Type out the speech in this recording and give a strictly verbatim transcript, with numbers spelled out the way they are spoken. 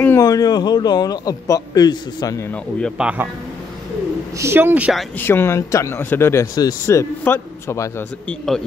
我又后到了二百一十三年了五月八号，松山松安站了十六点四十四分，出发时是一二一。